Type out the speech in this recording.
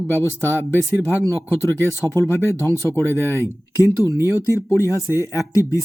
ব্যবস্থা বেশিরভাগ নক্ষত্রকে সফলভাবে ধ্বংস করে দেয়। কিন্তু নিয়তির পরিহাসে একটি।